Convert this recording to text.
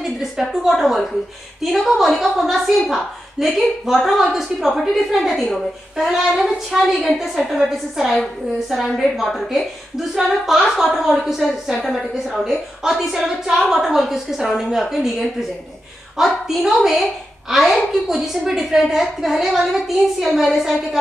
With respect to water molecule. तीनों का molecular formula same था, लेकिन वाटर मॉलिक्यूल्स की प्रॉपर्टी डिफरेंट है तीनों में। पहला वाले में 6 लिगेंड थे सेंटर मेटल से सराउंडेड वाटर के, दूसरा में 5 वाटर मॉलिक्यूल्स है सेंटर मेटल के सराउंडिंग, और तीसरे में 4 वाटर मॉलिक्यूल्स के सराउंडिंग में आपके लिगेंड प्रेजेंट है। और तीनों में आयन की पोजीशन भी डिफरेंट है। पहले वाले में 3 Cl- ion के।